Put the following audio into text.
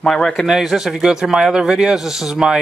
Might recognize this if you go through my other videos. This is my